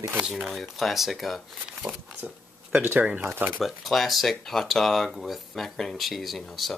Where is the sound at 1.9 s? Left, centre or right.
Right.